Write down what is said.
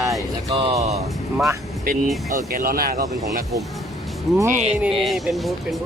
แล้วก็ มา เป็นแกนล้อหน้าก็เป็นของนักคม นี่เป็นบูธเป็น